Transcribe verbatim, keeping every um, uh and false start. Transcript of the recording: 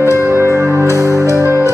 (no speech)